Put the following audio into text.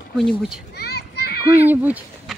Какой-нибудь.